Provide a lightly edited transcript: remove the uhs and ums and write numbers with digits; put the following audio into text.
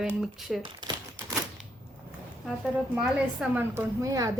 Mixture. ఆ తర్వాత మాల వేస్తాం అనుకుంటున్నాం. అది.